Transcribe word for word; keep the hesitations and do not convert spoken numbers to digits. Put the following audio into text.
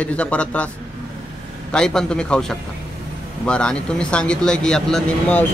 परत त्रास? काही पण तुम्ही खाऊ शकता. बरं, आणि तुम्ही सांगितलं की यातलं निम्म औषध.